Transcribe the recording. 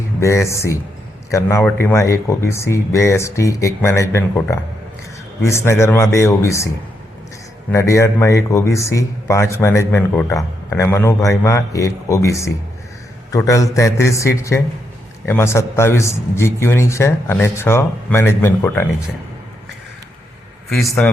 બે એસસી. કર્ણાવટીમાં એક ઓબીસી, બે એસટી, એક મેનેજમેન્ટ કોટા. વિસનગરમાં બે ઓબીસી, નડિયાદમાં એક ઓબીસી, પાંચ મેનેજમેન્ટ કોટા અને મનુભાઈમાં એક OBC. Total 33 seat છે. એમાં 27 જીક્યુની છે અને 6 મેનેજમેન્ટ કોટાની છે. ફીસ તમે.